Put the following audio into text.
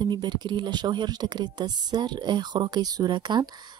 بەرگری لەشەوە هێرش دەکرێتە سەر خڕۆکەی سوورەکان.